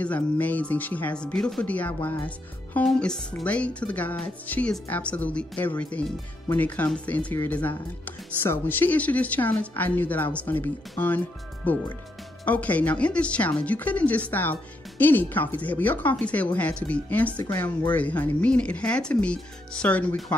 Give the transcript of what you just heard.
Is amazing. She has beautiful DIYs. Home is slayed to the gods. She is absolutely everything when it comes to interior design. So when she issued this challenge, I knew that I was going to be on board. Okay, now in this challenge, you couldn't just style any coffee table. Your coffee table had to be Instagram worthy, honey, meaning it had to meet certain requirements.